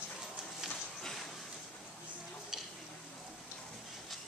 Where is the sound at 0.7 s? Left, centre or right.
Centre.